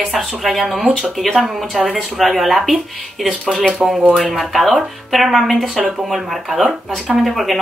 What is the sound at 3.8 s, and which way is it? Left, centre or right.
Speech, right.